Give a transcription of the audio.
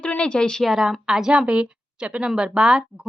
મિત્રોને જય સિયારામ. આજે આપણે ચેપ્ટર નંબર 12.